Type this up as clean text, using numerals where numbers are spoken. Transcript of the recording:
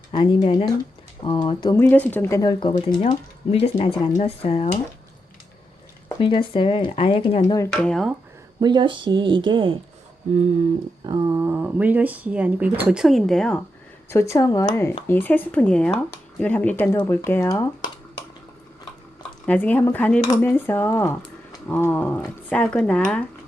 아니면은 또 물엿을 좀 더 넣을 거거든요. 물엿은 아직 안 넣었어요. 물엿을 아예 그냥 넣을게요. 물엿이 이게 물엿이 아니고 이거 조청인데요. 조청을 이 3스푼이에요. 이걸 한번 일단 넣어 볼게요. 나중에 한번 간을 보면서 짜거나.